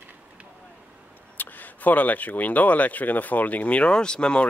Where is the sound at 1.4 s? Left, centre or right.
Left.